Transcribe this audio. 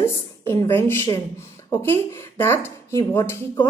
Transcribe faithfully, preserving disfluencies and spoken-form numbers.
Invention. Okay, that he what he got.